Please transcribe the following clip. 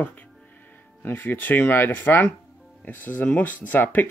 And if you're a Tomb Raider fan, this is a must. And so I picked